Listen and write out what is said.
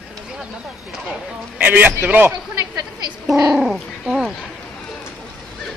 Det blir jättebra. Connecta till Facebook.